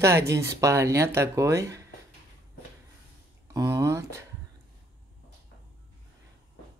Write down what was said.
Один спальня такой. Вот.